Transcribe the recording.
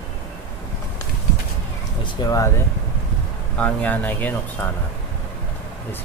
इसके बाद है आंगियाना के नुकसानात।